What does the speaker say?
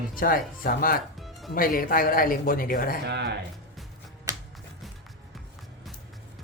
ใช่สามารถไม่เลี้ยงใต้ก็ได้เลี้ยงบนอย่างเดียวก็ได้ ใช่